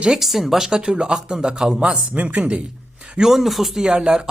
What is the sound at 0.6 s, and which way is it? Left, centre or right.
Speech, centre.